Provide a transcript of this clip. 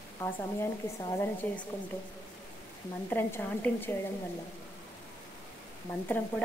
ఆ సమయానికి సాధన చేసుకుంటూ మంత్రం చాంటింగ్ చేయడం వల్ల మంత్రం కూడా.